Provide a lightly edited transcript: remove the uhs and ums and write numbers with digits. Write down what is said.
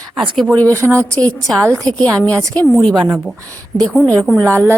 আজকে পরিবেশনা হচ্ছে এই চাল থেকে আমি আজকে মুড়ি বানাবো। দেখুন এরকম লাল লাল।